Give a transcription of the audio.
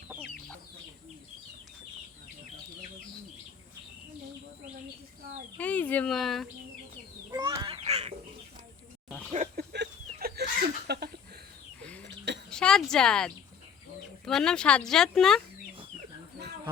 এই যে মা। সাজ্জাদ, তোমার নাম সাজ্জাদ না?